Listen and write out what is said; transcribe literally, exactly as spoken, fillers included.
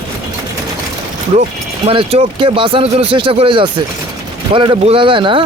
রোগ মানে চোখকে বাঁচানোর জন্য চেষ্টা করে যাচ্ছে, ফলে এটা বোঝা যায় না।